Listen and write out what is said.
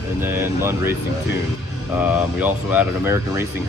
And then Lund Racing Tune. We also added American Racing.